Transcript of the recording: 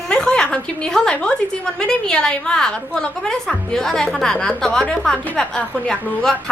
ไม่ค่อยอยากทำคลิปนี้เท่าไหร่เพราะว่าจริงๆมันไม่ได้มีอะไรมากอะทุกคนเราก็ไม่ได้สักเยอะอะไรขนาดนั้น แต่ว่าด้วยความที่แบบคนอยากรู้ก็ท